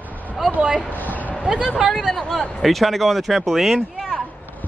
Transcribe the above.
Oh boy, this is harder than it looks. Are you trying to go on the trampoline? Yeah.